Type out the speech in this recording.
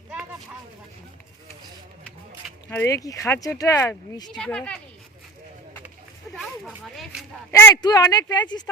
আরে কি খাচ্ছ ওটা মিষ্টি করে? এই তুই অনেক পেয়েছিস।